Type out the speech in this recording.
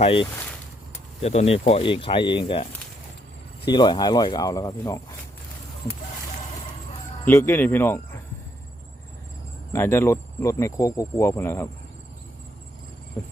แต่ตอนนี้เพาะเองขายเองก็400 500ก็เอาแล้วครับพี่น้อง ลึกด้วยนี่พี่น้อง น่าจะรถไมคโครกลัวๆพุ่นแหละครับ